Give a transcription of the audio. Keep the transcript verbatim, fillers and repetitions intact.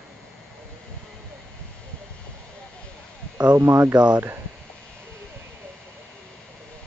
Oh my God.